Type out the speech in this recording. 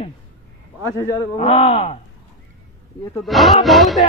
5000 बाबू। हाँ। ये तो हाँ, बहुत है।